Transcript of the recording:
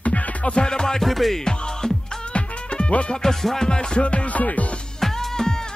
I'll take the Mikey B. Work up the sign nice and easy.